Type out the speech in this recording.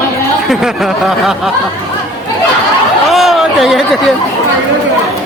โอ้ใจเย็นใจเย็น